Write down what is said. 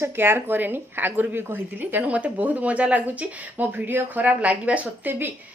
Care କରେନି, ଆଗରୁ ବି କହିଥିଲି। ତେଣୁ ମୋତେ ବହୁତ ମଜା ଲାଗୁଛି ମୋ ଭିଡ଼ିଓ ଖରାପ ଲାଗିବା ସତ୍ତ୍ୱେ ବି।